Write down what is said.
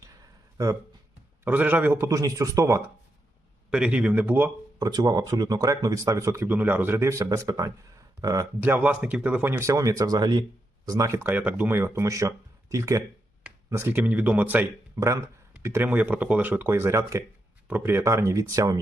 Розряджав його потужністю 100 Вт. Перегрівів не було, працював абсолютно коректно, від 100% до нуля розрядився без питань. Для власників телефонів Xiaomi це взагалі знахідка, я так думаю, тому що тільки, наскільки мені відомо, цей бренд підтримує протоколи швидкої зарядки проприєтарні від Xiaomi.